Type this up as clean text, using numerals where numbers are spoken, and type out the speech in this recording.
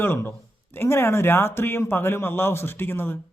ഉണ്ടോ? എങ്ങനെയാണ് രാത്രിയും പകലും അള്ളാഹു സൃഷ്ടിക്കുന്നത്?